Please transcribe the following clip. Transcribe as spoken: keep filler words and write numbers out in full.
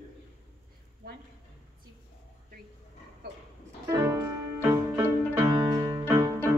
One, two, three, four.